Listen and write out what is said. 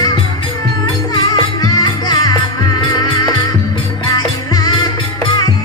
Urusan agama. La ilaha.